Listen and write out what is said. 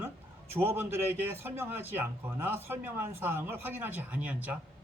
조합원들에게 설명하지 않거나 설명한 사항을 확인하지 아니한 자.